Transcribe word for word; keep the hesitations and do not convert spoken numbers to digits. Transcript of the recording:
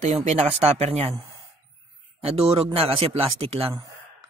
Ito yung pinaka-stopper niyan. Nadurog na kasi plastic lang.